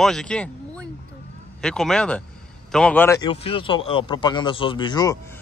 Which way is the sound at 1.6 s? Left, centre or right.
Centre.